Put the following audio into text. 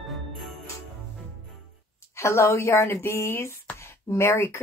Hello, Yarnabees. Merry